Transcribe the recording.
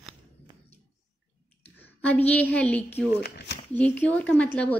अब ये है लिक्योर। लिक्योर का मतलब होता